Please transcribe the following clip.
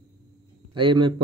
आइए मैं।